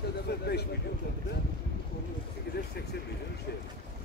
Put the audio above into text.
Sırf 5 milyon. Gider 80 milyon şey.